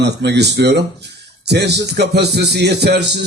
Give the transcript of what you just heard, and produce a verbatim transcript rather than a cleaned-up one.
Anlatmak istiyorum. Tesis kapasitesi yetersiz.